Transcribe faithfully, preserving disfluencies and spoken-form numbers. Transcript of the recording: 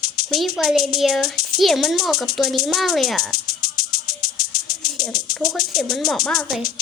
วิวาเลเดียเสียงมันเหมาะกับตัวนี้มากเลยอะ เสียงทุกคนเสียงมันเหมาะมากเลย